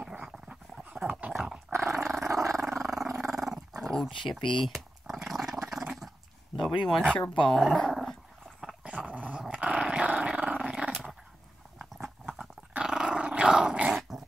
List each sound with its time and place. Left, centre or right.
0.2 s dog: centre
1.7 s dog: right
2.3 s dog: right
2.8 s dog: centre
4.0 s purr: centre
6.5 s speech: centre
7.1 s speech: centre
8.5 s dog: centre
10.9 s dog: centre
11.8 s dog: centre